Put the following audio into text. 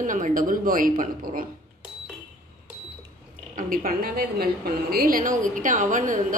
நம்ம double boil பண்ண போகிறோம். அப்படி பண்ணால் தான் இது மெல்ட் பண்ண முடியும். இல்லைன்னா உங்ககிட்ட அவன் இருந்தால்.